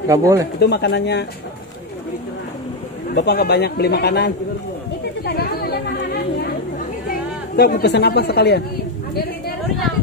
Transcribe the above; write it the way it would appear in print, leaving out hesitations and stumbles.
Nggak boleh. Itu makanannya. Bapak nggak banyak beli makanan. Itu mau pesan apa sekalian?